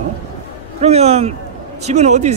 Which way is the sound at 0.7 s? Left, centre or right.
Right.